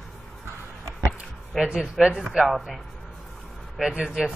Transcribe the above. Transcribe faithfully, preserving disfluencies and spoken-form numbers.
Pages pages क्या होते हैं? पेजेस जैसे।